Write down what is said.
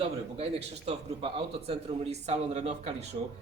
Dobry, Bugajny Krzysztof, grupa Autocentrum Lis, Salon Renault w Kaliszu.